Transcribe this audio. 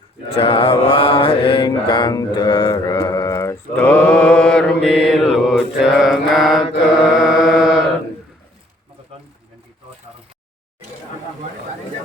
Jawah ingkang deres tur milujengaken. Mekaten kita sareng.